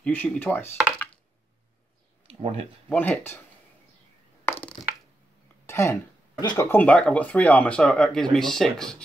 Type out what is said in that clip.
You shoot me twice. One hit. One hit. 10. I've just got comeback. I've got 3 armour, so that gives me 6.